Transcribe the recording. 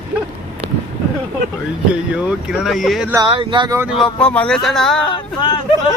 ಅಯ್ಯಯ್ಯೋ ಕಿರಣ, ಏಲ್ಲ ಹಿಂಗಾಗವ ನಿಮ್ಮಪ್ಪ ಮಲ್ಲೇಶಣ್ಣ.